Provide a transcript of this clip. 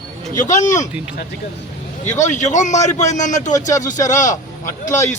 యుగం యుగం యుగం మారిపోయింది అన్నట్టు వచ్చారు చూసారా. అట్లా ఈ